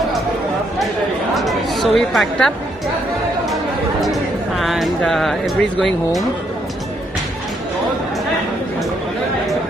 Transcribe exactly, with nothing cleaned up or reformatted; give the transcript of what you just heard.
So we packed up and uh, everybody's going home.